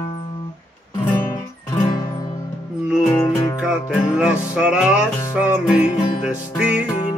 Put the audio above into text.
Nunca te enlazarás a mi destino.